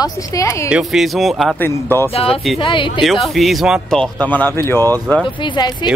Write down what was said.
Doces tem aí. Eu fiz um... Ah, tem doces aqui. Aí, tem doces. Eu fiz uma torta maravilhosa. Tu fizesse?